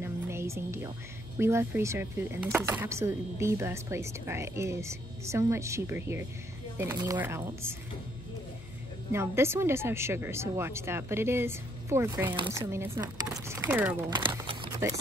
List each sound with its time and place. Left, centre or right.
0.0 s music: centre
1.4 s speech: centre
9.1 s speech: centre